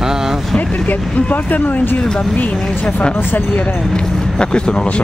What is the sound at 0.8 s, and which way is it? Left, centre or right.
Speech, left.